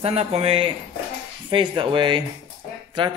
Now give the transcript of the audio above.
Stand up for me. Face that way. Try to